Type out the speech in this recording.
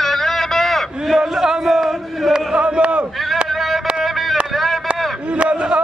إلى الأمام، إلى الأمام، إلى الأمام، إلى الأمام، إلى الأمام.